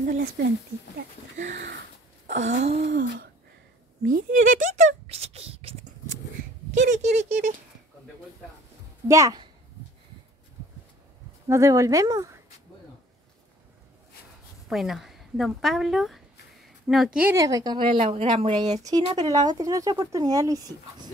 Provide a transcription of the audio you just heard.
Las plantitas. Oh, mire el gatito. Quiere, quiere, quiere. Ya. ¿Nos devolvemos? Bueno, don Pablo no quiere recorrer la Gran Muralla China, pero en otra oportunidad lo hicimos.